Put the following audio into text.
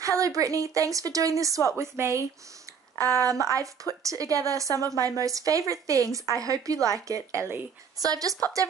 Hello Brittany, thanks for doing this swap with me. I've put together some of my most favorite things. I hope you like it, Ellie. So I've just popped